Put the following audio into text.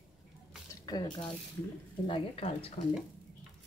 చక్కగా కాలుతుంది. ఇలాగే కాల్చుకోండి.